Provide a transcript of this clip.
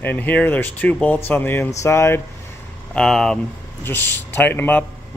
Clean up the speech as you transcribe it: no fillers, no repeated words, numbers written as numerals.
And here there's two bolts on the inside. Just tighten them up.